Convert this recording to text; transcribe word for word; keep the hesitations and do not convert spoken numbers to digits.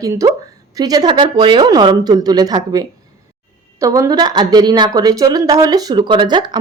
কিন্তু ফ্রিজে থাকার পরেও নরম তুলতুলে থাকবে। তো বন্ধুরা, আর দেরি না করে চলুন তাহলে শুরু করা যাক।